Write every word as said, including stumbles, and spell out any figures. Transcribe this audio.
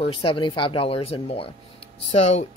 For seventy-five dollars and more. So